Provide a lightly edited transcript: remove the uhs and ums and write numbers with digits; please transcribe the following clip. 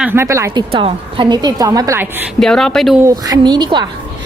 อ่ะไม่เป็นไรติดจอง คันนี้ติดจองไม่เป็นไร เดี๋ยวเราไปดูคันนี้ดีกว่า